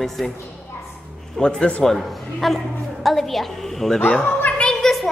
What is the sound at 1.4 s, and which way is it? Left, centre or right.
Speech, centre.